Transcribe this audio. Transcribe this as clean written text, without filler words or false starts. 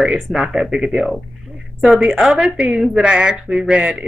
It's not that big a deal. So the other things that I actually read